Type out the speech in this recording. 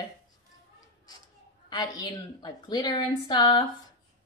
Add in like glitter and stuff.